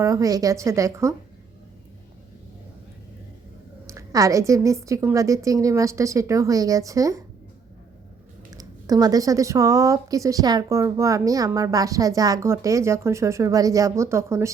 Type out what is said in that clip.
হয়ে গেছে দেখো। আর এই যে মিষ্টি কুমড়া দিয়ে চিংড়ি মাছটা সেটাও হয়ে গেছে। তোমাদের সাথে সব কিছু শেয়ার করব আমি, আমার বাসায় যা ঘটে, যখন শ্বশুর বাড়ি যাব তখনও।